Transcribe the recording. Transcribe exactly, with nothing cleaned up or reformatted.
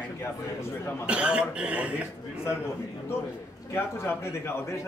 किया आपने श्वेता महारा और अवधेश सर को, तो क्या कुछ आपने देखा अवधेश?